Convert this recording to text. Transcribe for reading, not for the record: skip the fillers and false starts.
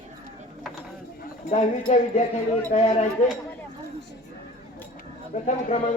दहावीच्या विद्यार्थ्यांनी तयार राहायचे. प्रथम क्रमांक.